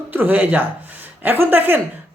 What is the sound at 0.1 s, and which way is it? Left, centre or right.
A woman's voice, right.